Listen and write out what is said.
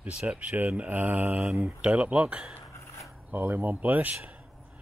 Reception and toilet block, all in one place.